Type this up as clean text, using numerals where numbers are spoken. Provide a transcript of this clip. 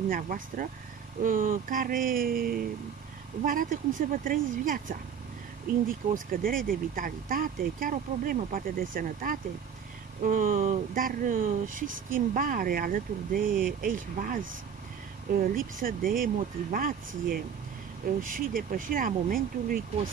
Dumneavoastră, care vă arată cum să vă trăiți viața. Indică o scădere de vitalitate, chiar o problemă poate de sănătate, dar și schimbare alături de Eihwaz, lipsă de motivație și depășirea momentului cu o